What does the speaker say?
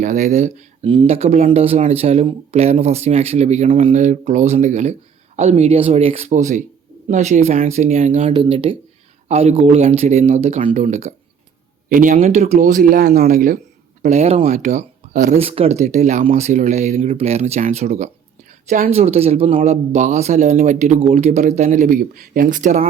അതായത് എന്തൊക്കെ ബ്ലണ്ടേഴ്സ് കാണിച്ചാലും പ്ലെയറിന് first team action ലഭിക്കണമെന്ന ക്ലോസ് ഉണ്ടെങ്കിൽ അത് മീഡിയാസ് വഴി എക്സ്പോസ് ചെയ്യും. എന്നാൽ ശരി, ഫാൻസ് ഇനി അങ്ങാണ്ട് നിന്നിട്ട് ആ ഒരു ഗോൾ കൺസിഡർ ചെയ്യുന്നത് കണ്ടുകൊണ്ടിരിക്കുക. ഇനി അങ്ങനത്തെ ഒരു ക്ലോസ് ഇല്ല എന്നാണെങ്കിൽ പ്ലെയറെ മാറ്റുക, റിസ്ക് എടുത്തിട്ട് ലാമാസിയിലുള്ള ഏതെങ്കിലും ഒരു പ്ലെയറിന് ചാൻസ് കൊടുക്കുക. ചാൻസ് കൊടുത്താൽ ചിലപ്പോൾ നമ്മളെ ബാസ ലെവലിന് പറ്റിയൊരു ഗോൾ കീപ്പറിൽ തന്നെ ലഭിക്കും. യങ്സ്റ്റർ.